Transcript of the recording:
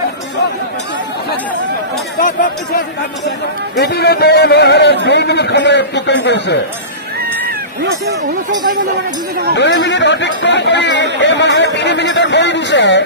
ইতিমধ্যে এই মহহাৰে 2 মিনিট সময় অতিক্ৰম কৰিছে। 2 মিনিট অতিক্ৰম কৰি এই মহে 3 মিনিটত ভৰি দিছে।